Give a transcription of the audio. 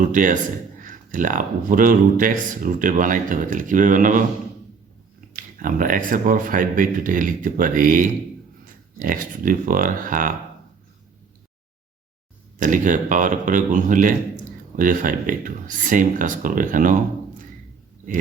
রুটে আছে, তাহলে উপরেও রুট এক্স রুটে বানাইতে হবে। তাহলে কীভাবে বানাবো? আমরা এক্সের পাওয়ার 5/2টাকে লিখতে পারি x to the power half। তাহলে কী হয়? পাওয়ার উপরে গুণ হলে ওই যে 5/2। সেম কাজ করবো এখানেও।